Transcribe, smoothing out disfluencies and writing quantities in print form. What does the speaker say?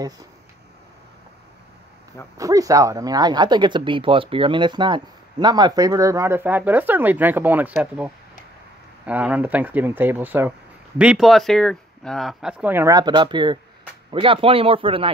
Yep. Pretty solid. I mean, I think it's a B+ beer. I mean, it's not my favorite Urban Artifact, but it's certainly drinkable and acceptable around the Thanksgiving table. So, B+ here. That's going to wrap it up here. We got plenty more for tonight.